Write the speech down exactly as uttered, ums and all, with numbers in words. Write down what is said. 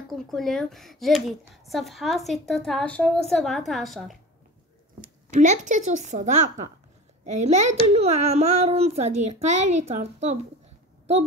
لكم كل يوم جديد. صفحة ستة عشر وسبعة عشر. نبتة الصداقة. عماد وعمار صديقان ترتبط.